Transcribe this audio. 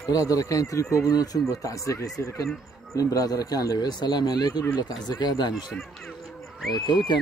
برادەرەکانی تری کۆبوونەوە چون بۆ تەعزیەکەی سەیرەکەن من برادەرەکان لەوێ سەلامیان لێکرد و لە تەعزیەکە دانیشتن. کەوتیان.